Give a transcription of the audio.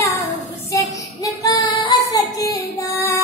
हुसैन का सजदा।